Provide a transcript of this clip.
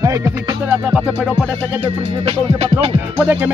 Hey, que si tú te la grabaste, pero parece que del presidente con ese patrón. Puede que me